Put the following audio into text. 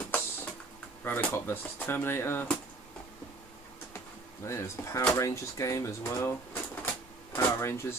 RoboCop versus Terminator. There's a Power Rangers game as well. Power Rangers.